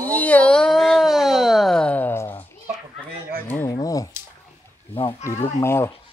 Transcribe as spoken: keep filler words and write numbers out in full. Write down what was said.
เยอะ นี่นี่ พี่น้องดีดลูกแมว.